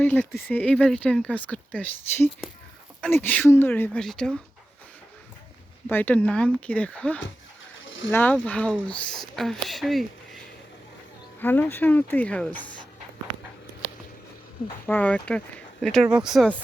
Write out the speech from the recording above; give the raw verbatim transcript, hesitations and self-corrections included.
লাগতেছে। এই বাড়িটা আমি কাজ করতে আসছি, অনেক সুন্দর এই বাড়িটাও। বাড়িটার নাম কি দেখো, লাভ হাউস। অবশ্যই ভালোবাসার মতোই হাউস। বাহ, একটা লেটার বক্সও আছে।